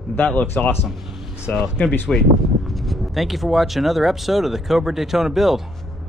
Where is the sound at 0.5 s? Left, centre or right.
Left.